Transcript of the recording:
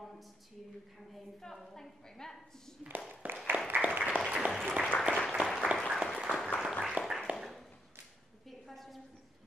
Want to campaign for? Stop, thank you very much. Repeat the question.